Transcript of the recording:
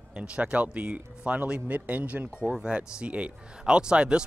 And check out the finally mid-engine Corvette C8. Outside this